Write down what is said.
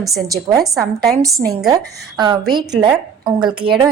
செஞ்சுக்குவேன். Sometimes நீங்கள் வீட்டில் உங்களுக்கு இடம்.